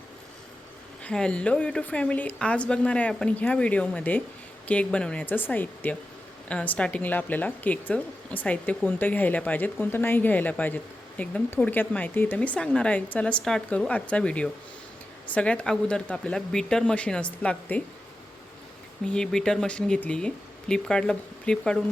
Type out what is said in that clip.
Hello YouTube family, आज बघणार आहे आपण ह्या व्हिडिओमध्ये केक बनवण्याचं साहित्य. स्टार्टिंगला आपल्याला केकचं साहित्य कोणतं घ्यायला पाहिजेत, कोणतं नाही घ्यायला पाहिजेत, एकदम थोडक्यात माहिती इथं मी सांगणार आहे. चला स्टार्ट करू आजचा व्हिडिओ. सगळ्यात अगोदर तर आपल्याला बीटर मशीन लागते. मी ही बीटर मशीन घेतली आहे फ्लिपकार्टहून.